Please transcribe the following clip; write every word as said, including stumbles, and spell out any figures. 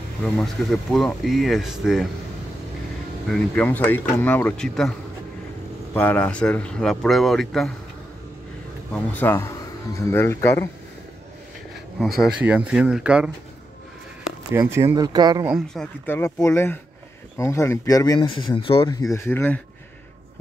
Lo más que se pudo. Y este, le limpiamos ahí con una brochita para hacer la prueba ahorita. Vamos a encender el carro. Vamos a ver si ya enciende el carro. Ya enciende el carro. Vamos a quitar la polea. Vamos a limpiar bien ese sensor y decirle.